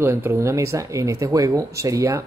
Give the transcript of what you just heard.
Dentro de una mesa en este juego sería